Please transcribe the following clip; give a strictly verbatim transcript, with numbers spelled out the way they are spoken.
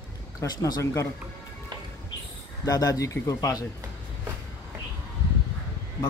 कृष्ण शंकर दादाजी की कृपा से।